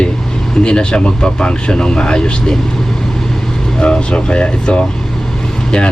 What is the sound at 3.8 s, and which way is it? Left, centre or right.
Speech, left.